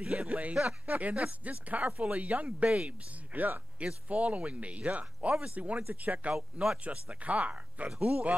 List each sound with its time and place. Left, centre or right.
0.0 s speech: centre
3.3 s speech: right
4.1 s speech: right
6.3 s speech: centre
6.8 s speech: right